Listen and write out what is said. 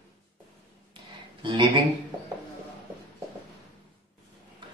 Living.